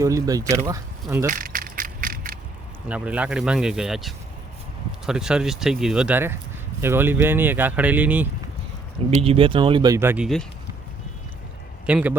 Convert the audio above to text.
ઓલી બાજુ ચરવા અંદર અને આપણી લાકડી ભાંગી ગઈ આજ. થોડીક સર્વિસ થઈ ગઈ વધારે. એક ઓલી બેની, એક આખડેલીની, બીજી બે ત્રણ ઓલી બાજુ ભાગી ગઈ. કેમ કે.